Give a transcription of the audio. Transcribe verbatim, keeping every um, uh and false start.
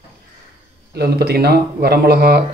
இதில் வந்து பார்த்திங்கன்னா வரமிளகா.